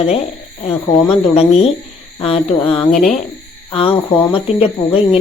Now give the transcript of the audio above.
ഹോമം തുടങ്ങി. അങ്ങനെ ആ ഹോമത്തിന്റെ പുക ഇങ്ങനെ.